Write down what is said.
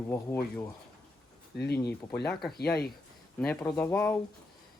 Вагою лінії по поляках. Я їх не продавав.